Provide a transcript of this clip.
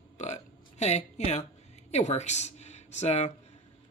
But hey, you know, it works. So.